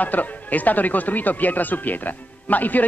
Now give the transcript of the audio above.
È stato ricostruito pietra su pietra, ma i fiori.